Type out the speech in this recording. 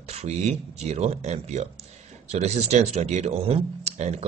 30 ampere. So resistance 28 ohm and